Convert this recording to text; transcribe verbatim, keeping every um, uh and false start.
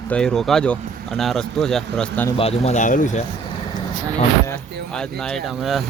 તો એ રોકાજો. અને આ રસ્તો છે, રસ્તાની બાજુમાં જ આવેલું છે. અમે આજ નાઇટ અમે.